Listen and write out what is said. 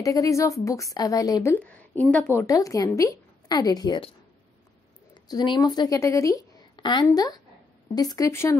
Categories of books available in the portal can be added here. So the name of the category and the description.